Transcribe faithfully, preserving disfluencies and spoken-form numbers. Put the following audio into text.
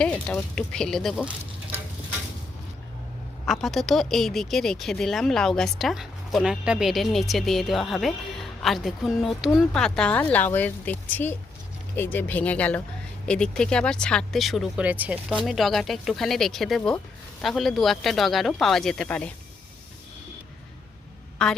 এটাও একটু ফেলে দেব। আপাতত এই দিকে রেখে দিলাম লাউ গাছটা, কোনো একটা বেডের নিচে দিয়ে দেওয়া হবে। আর দেখুন নতুন পাতা লাউয়ের দেখছি এই যে ভেঙে গেল, এদিক থেকে আবার ছাড়তে শুরু করেছে। তো আমি ডগাটা একটুখানি রেখে দেব, তাহলে দু একটা ডগারও পাওয়া যেতে পারে। আর।